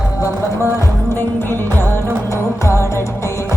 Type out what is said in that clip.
വമ്പന്മാരുണ്ടെങ്കിൽ ഞാനൊന്നു കാണട്ടെ.